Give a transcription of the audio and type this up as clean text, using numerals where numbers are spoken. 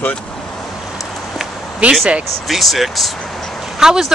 Put V6. V6. How was the